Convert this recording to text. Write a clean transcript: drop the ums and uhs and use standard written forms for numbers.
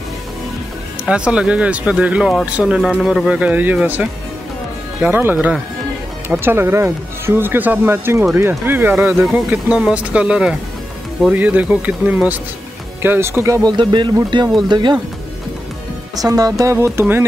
ऐसा लगेगा इस पर, देख लो 899 रुपये का है ये। वैसे प्यारा लग रहा है, अच्छा लग रहा है, शूज़ के साथ मैचिंग हो रही है। ये भी प्यारा है, देखो कितना मस्त कलर है। और ये देखो कितनी मस्त, क्या इसको क्या बोलते हैं, बेल बूटियाँ बोलते हैं क्या? पसंद आता है वो तुम्हें।